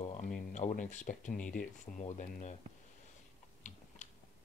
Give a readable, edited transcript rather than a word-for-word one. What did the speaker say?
I mean, I wouldn't expect to need it for more than